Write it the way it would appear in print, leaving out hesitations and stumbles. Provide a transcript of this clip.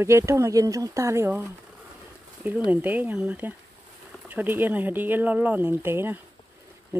Dây trong nó dân trong ta đi ồ. Đi luôn nền tế nhau nó thế. Cho đi yên này đi yên lo lo nền tế nè.